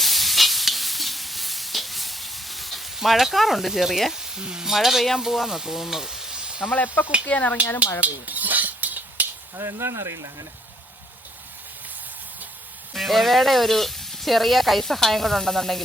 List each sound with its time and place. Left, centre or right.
0.0 s stir: centre
4.4 s speech: centre
6.7 s speech: left
8.0 s dishes: right
9.6 s speech: right
12.9 s frying: centre